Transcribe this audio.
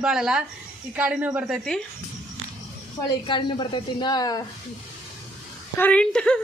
ಭಾಳಲ್ಲ, ಈ ಕಡೆನೂ ಬರ್ತೈತಿ ಹೊಳ್ಳಿ, ಈ ಕಡೆನೂ ಬರ್ತೈತಿ. ಇನ್ನು ಕರೆಂಟ್.